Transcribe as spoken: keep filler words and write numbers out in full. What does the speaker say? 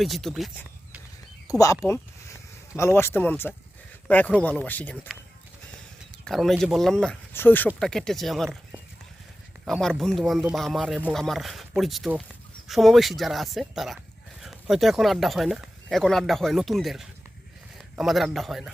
পরিচিত ব্রিজ, খুব আপন, ভালোবাসতে মন চায়। এখনও ভালোবাসি কিন্তু, কারণ এই যে বললাম না, শৈশবটা কেটেছে আমার আমার বন্ধুবান্ধব, আমার এবং আমার পরিচিত সমবয়সী যারা আছে তারা। হয়তো এখন আড্ডা হয় না, এখন আড্ডা হয় নতুনদের, আমাদের আড্ডা হয় না।